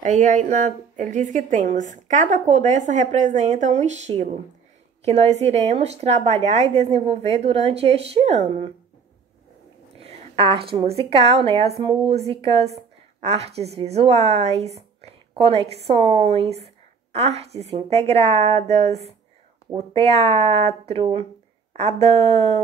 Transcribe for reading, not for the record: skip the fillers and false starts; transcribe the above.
Aí ele diz que temos, cada cor dessa representa um estilo que nós iremos trabalhar e desenvolver durante este ano. A arte musical, né? As músicas, artes visuais, conexões, artes integradas, o teatro, a dança.